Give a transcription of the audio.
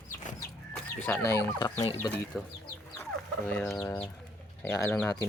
Pisa na yung crack na yung iba dito. So, hayaan lang natin.